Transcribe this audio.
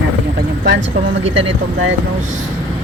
Natin yung kanyang fan sa pamamagitan nitong diagnose.